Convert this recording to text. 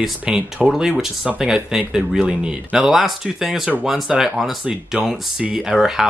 Paint totally, which is something I think they really need. Now, the last two things are ones that I honestly don't see ever happening.